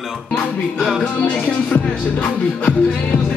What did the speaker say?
Moby, gun make him flash Adobe. Pay up.